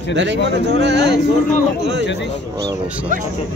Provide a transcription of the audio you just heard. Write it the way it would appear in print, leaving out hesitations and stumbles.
Mana do'stlar.